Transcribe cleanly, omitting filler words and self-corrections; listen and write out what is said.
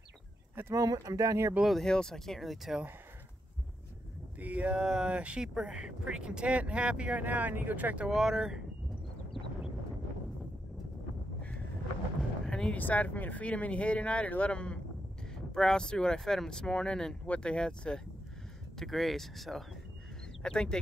At the moment, I'm down here below the hill, so I can't really tell. The sheep are pretty content and happy right now. I need to go check their water. I need to decide if I'm going to feed them any hay tonight or let them browse through what I fed them this morning and what they had to graze. So I think they